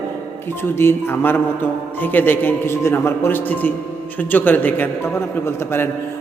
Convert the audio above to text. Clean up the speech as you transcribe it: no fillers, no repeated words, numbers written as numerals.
কিছুদিন আমার মতো থেকে দেখেন, কিছুদিন আমার পরিস্থিতি সহ্য করে দেখেন, তখন আপনি বলতে পারেন।